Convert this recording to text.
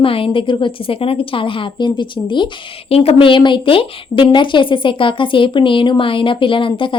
మా ఆయన దగ్గరకు వచ్చేసాక నాకు చాలా హ్యాపీ అనిపించింది. ఇంకా మేమైతే డిన్నర్ చేసేసాక కాసేపు నేను మా ఆయన పిల్లలంతా.